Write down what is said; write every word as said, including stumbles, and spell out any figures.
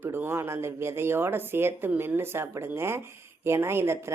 விடுவோம். ஆனால் அந்த விதையோடு சேர்த்து மென்று சாப்பிடுங்க. ஏன்னா இந்த.